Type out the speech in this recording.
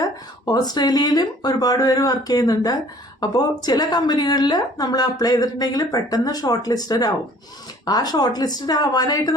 ഓസ്ട്രേലിയയിലും ഒരുപാട് പേര് വർക്ക് ചെയ്യുന്നുണ്ട്. അപ്പോൾ ചില കമ്പനികളിൽ നമ്മൾ അപ്ലൈ ചെയ്തിട്ടുണ്ടെങ്കിൽ പെട്ടെന്ന് ഷോർട്ട് ലിസ്റ്റഡ് ആവും. ആ ഷോർട്ട് ലിസ്റ്റഡ് ആവാനായിട്ട്.